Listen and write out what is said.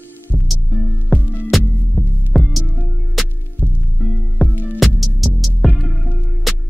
(no speech)